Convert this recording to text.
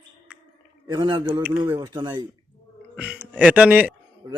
এখন আর জলের কোনো ব্যবস্থা নাই। এটা নিয়ে।